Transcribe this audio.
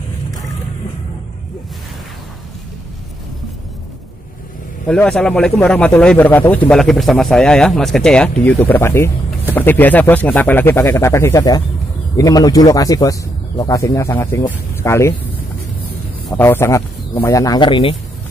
Halo, assalamualaikum warahmatullahi wabarakatuh. Jumpa lagi bersama saya ya, Mas Kece ya, di YouTuber Pati. Seperti biasa bos, ngetapel lagi pakai ketapel sisat ya. Ini menuju lokasi bos. Lokasinya sangat singup sekali, atau sangat lumayan angker ini.